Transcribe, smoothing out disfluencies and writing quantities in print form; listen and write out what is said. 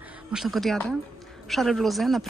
Może go odjadę? Szare bluzy.